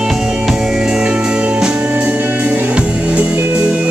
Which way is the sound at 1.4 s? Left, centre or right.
Right.